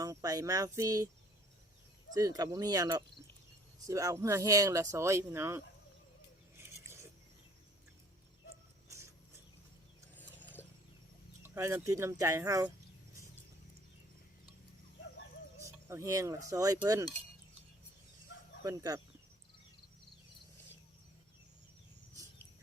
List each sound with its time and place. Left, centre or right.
0.0 s speech: centre
2.1 s speech: centre
8.9 s a sound: centre
10.6 s mechanisms: centre
11.4 s speech: centre
15.6 s speech: centre
18.6 s speech: centre